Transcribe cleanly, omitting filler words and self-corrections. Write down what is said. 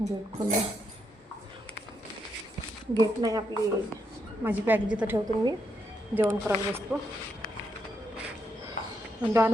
Gate खोललं. Gate नाही, आपली माझी बॅग जिथं ठेवतो मी जेवण करायला बसतो. डॉन.